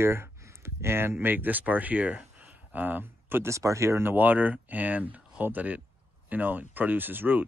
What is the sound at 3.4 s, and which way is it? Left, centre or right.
Speech, right.